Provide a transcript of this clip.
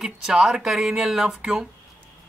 कि चार cranial nerve क्यों?